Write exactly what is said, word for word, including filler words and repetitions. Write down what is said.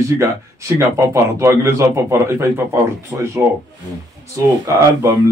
Xi nga xi nga pfapfarhutiwangi leswi a pfapfarha i pfapfarhutisiwa xiswona. So ka album.